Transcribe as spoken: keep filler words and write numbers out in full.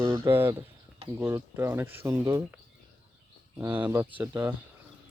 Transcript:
গরুটার গরুটা অনেক সুন্দর, বাচ্চাটা।